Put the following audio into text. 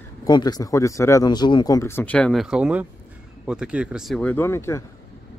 Комплекс находится рядом с жилым комплексом «Чайные холмы». Вот такие красивые домики.